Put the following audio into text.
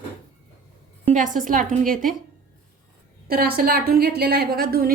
असंच लाटून घेते. तर असं लाटून घेतलेलं आहे बघा दोन्ही.